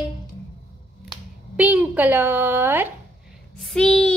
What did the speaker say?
Pink colour. C.